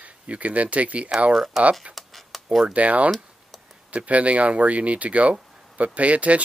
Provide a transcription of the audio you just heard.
You can then take the hour up or down depending on where you need to go, but pay attention.